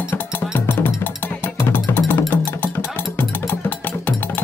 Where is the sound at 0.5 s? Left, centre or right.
Left.